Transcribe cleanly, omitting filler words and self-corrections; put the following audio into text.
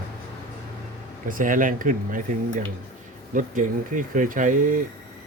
กระแสแรงขึ้นหมายถึงอย่าง รถเก๋งที่เคยใช้